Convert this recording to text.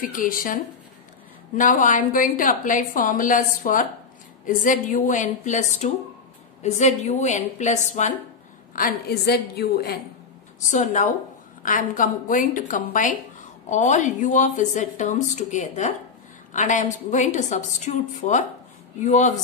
Now I am going to apply formulas for ZUN plus 2, ZUN plus 1 and ZUN. So now I am going to combine all U of Z terms together and I am going to substitute for U of